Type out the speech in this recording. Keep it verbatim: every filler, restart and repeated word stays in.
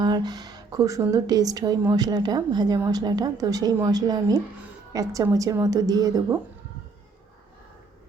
আর খুব সুন্দর টেস্ট হয় মশলাটা, ভাজা মশলাটা। তো সেই মশলা আমি এক চামচের মতো দিয়ে দেবো।